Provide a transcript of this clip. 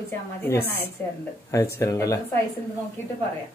മതി, ഞാൻ അയച്ചു തരുന്നുണ്ട്. അയച്ചു തരണ്ടല്ലേ? സൈസ് ഉണ്ട് നോക്കിയിട്ട് പറയാം.